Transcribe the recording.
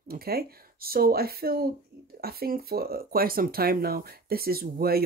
Okay, so I think for quite some time now, this is where